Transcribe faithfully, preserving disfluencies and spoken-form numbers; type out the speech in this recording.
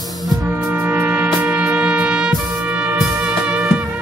(no speech)